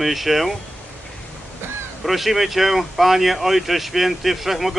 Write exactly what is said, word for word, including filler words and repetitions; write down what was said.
Się. Prosimy Cię, Panie Ojcze Święty, Wszechmogący,